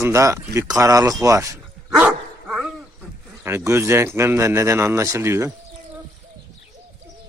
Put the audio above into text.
Bir karalık var. Yani göz renklerinden neden anlaşılıyor.